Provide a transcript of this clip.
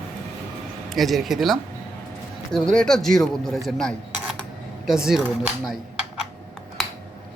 এই যে রেখে দিলাম। এই যে বন্ধুরা, এটা জিরো বন্ধুরা, এই যে নাই, এটা জিরো বন্ধুরা, নাই।